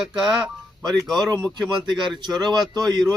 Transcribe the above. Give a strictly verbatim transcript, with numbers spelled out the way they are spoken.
మరి గౌరవ ముఖ్యమంత్రి గారి చొరవతో ఈ రోజు.